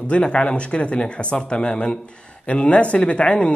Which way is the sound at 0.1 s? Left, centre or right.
Left.